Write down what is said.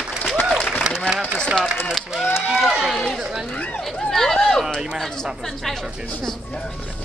And you might have to stop in between. You just gonna leave it running? You might have to stop in between showcases.